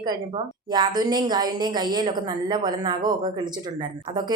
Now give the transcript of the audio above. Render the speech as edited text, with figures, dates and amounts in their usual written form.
കഴിഞ്ഞപ്പം യാദുവിന്റെയും ഗായുവിന്റെയും കയ്യിലൊക്കെ നല്ല പോലെ നഖമൊക്കെ കിളിച്ചിട്ടുണ്ടായിരുന്നു. അതൊക്കെ.